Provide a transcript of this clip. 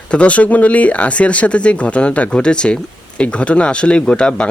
তো দর্শক মণ্ডলী, আসিয়ার সাথে যে ঘটনাটা ঘটেছে, এই ঘটনা আসলে গোটা